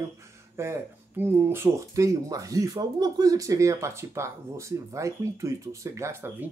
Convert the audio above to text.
um sorteio, uma rifa, alguma coisa que você venha participar, você vai com o intuito, você gasta 20